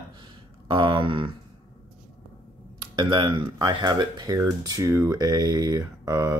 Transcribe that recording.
And then I have it paired to a